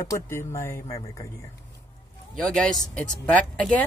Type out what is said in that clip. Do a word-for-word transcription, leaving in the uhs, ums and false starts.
I put in my memory card here. Yo guys, it's back again.